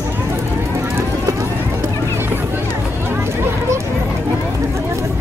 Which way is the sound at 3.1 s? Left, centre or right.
Right.